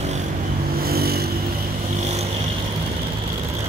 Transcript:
(no speech)